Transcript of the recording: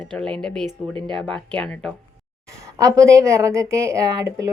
ുള്ളതിന്റെ base ബോർഡിന്റെ ബാക്കിയാണ് കേട്ടോ. അപ്പോൾ ഇതേ വിറകൊക്കെ അടുപ്പിലോട്ട്.